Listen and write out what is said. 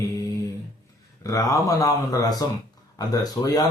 ராமநாம என்ற ரசம், அந்த சுவையான.